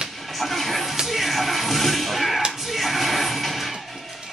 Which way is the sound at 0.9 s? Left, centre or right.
Centre.